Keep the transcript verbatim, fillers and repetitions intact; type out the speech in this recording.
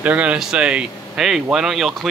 They're gonna say, hey, why don't y'all clean